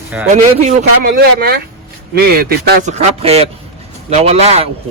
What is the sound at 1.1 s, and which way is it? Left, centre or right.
Speech, right.